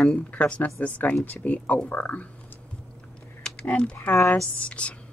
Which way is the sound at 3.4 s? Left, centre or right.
Centre.